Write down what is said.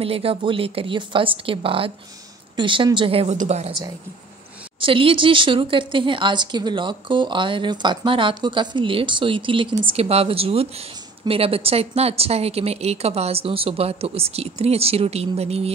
मिलेगा, वो लेकर ये फर्स्ट के बाद ट्यूशन जो है वो दोबारा जाएगी। चलिए जी शुरू करते हैं आज के व्लॉग को। और फ़ातिमा रात को काफ़ी लेट सोई थी, लेकिन इसके बावजूद मेरा बच्चा इतना अच्छा है कि मैं एक आवाज़ दूँ सुबह तो उसकी इतनी अच्छी रूटीन बनी हुई है।